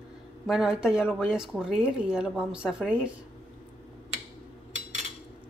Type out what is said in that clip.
Bueno, ahorita ya lo voy a escurrir y ya lo vamos a freír.